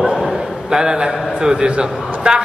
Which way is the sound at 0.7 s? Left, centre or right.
Right.